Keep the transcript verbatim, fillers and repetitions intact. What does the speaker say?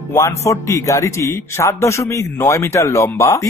One forty গাড়িটি সাত দশমিক নয় মিটার লম্বা।